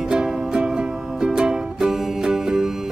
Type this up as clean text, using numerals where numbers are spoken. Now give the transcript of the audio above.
Api.